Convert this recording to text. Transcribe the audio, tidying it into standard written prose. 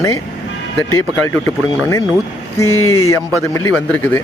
இந்த டீப்பை கழட்டி விட்டு பிடுங்கினோடனே 180 மில்லி வந்திருக்குது.